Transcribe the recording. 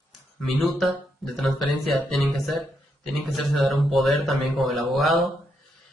Minuta de transferencia tienen que hacerse dar un poder también con el abogado.